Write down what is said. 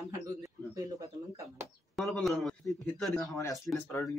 मांडून लोक आता मग कामाला. मला पण इतर हमारे असली.